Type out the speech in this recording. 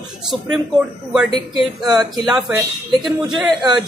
Supreme court verdict के खिलाफ है, लेकिन मुझे।